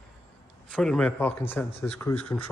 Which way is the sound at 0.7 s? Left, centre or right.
Centre.